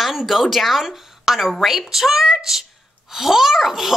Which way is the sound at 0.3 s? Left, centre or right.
Centre.